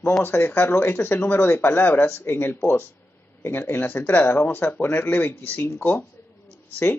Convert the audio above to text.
Vamos a dejarlo, esto es el número de palabras en el post, en las entradas. Vamos a ponerle 25, ¿sí?